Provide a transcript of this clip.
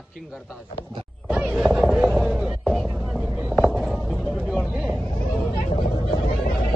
King गर्ता।